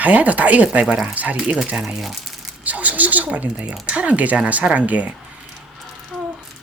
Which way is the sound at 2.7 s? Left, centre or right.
Right.